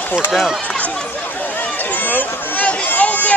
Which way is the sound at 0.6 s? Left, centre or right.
Left.